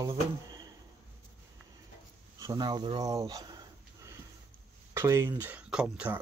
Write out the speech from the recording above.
All of them. So now they're all cleaned, contact.